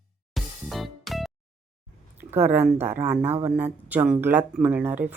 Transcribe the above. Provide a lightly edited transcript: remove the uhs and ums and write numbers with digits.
करंदा रानावनात जंगलात मिळणारे.